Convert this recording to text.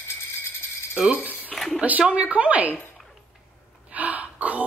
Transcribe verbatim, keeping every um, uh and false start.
Oops. Let's show them your coin. Cool.